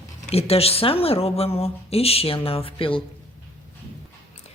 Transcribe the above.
І те ж саме робимо іще навпіл.